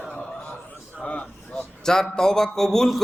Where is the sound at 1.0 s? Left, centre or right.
Left.